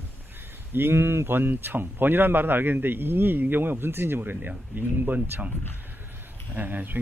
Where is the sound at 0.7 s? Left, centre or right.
Right.